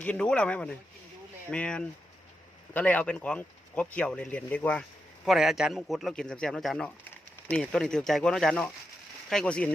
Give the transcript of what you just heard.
กินดูแล้วแม่บัดนี้ กินดูแล้ว แม่น ก็เลยเอาเป็นของขบเคี้ยวเล่นๆ ดีกว่า พอได้อาจารย์มงกุฎเรากินแซ่บๆ เนาะอาจารย์เนาะ นี่ตัวนี้ถืกใจกว่าเนาะอาจารย์เนาะ ไข่กว่าซี้น